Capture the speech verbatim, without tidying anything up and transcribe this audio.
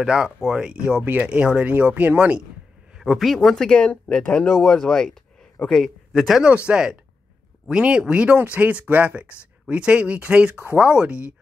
Or E R B eight hundred in European money. Repeat once again, Nintendo was right. Okay, Nintendo said, we need we don't chase graphics. We take we chase quality.